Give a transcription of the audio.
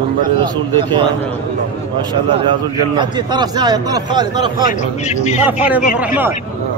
मिंबर रसूल देखे हैं माशाअल्लाह रियाजुल जन्नत। طرف زايد، طرف خالي، طرف خالي، طرف خالي يا ضيف الرحمن.